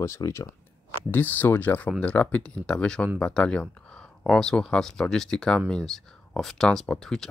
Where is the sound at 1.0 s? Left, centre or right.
Left.